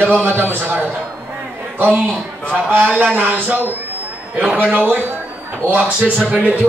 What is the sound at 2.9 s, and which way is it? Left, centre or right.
Speech, right.